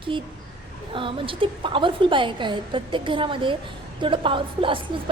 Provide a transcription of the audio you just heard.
की म्हणजे ते पॉवरफुल बायका आहेत. प्रत्येक घरामध्ये तेवढं पॉवरफुल असलंच.